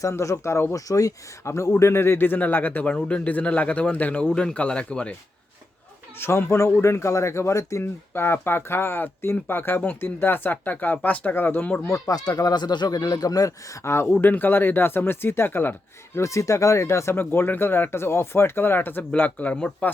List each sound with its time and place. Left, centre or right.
0.0 s speech: left
0.7 s speech: left
1.5 s speech: left
1.8 s a man's voice: left
4.3 s speech: centre
4.5 s a man's voice: left
6.1 s speech: left
8.1 s speech: left
11.9 s speech: left
13.8 s speech: left
14.2 s speech: left
16.1 s speech: left
17.2 s a man's voice: left